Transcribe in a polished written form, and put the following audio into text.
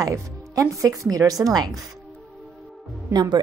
And 6 meters in length. Number